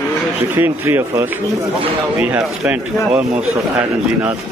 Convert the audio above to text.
Between three of us, we have spent almost 1,000 dinars.